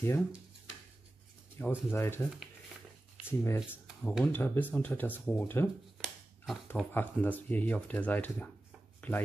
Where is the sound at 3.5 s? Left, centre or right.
Centre.